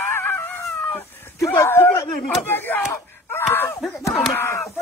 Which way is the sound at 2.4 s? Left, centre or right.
Left.